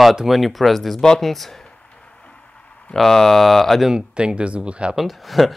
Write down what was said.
But when you press these buttons, I didn't think this would happen.